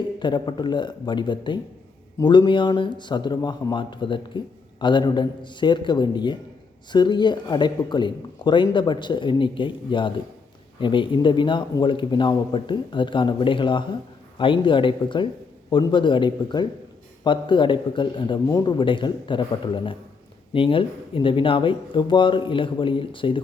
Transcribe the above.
தரப்பட்டுள்ள வடிவத்தை முழுமையான சதுரமாக மாற்றுவதற்கு அதனுடன் சேர்க்க வேண்டிய சிறிய அடைப்புகளின் குறைந்தபட்ச எண்ணிக்கை யாது? எனவே இந்த வினா உங்களுக்கு வினாவப்பட்டு அதற்கான விடைகளாக 5 அடைப்புகள், 9 அடைப்புகள், 10 அடைப்புகள் என்ற 3 விடைகள் தரப்பட்டுள்ளன. நீங்கள் இந்த வினாவை எவ்வாறு இலகு வழியில் செய்து